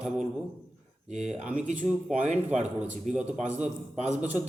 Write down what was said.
বলবো যে আমি কিছু পয়েন্ট বার করেছি বিগত 5 বছর।